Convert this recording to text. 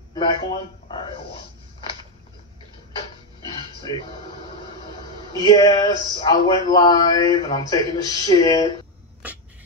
Back on? All right, hold on. See. Yes, I went live and I'm taking a shit.